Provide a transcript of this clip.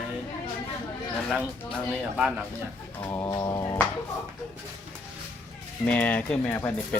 หลังนี้อะ บ้านหลังนี้อะ อ๋อ แม่ คือแม่เพิ่นนี่เป็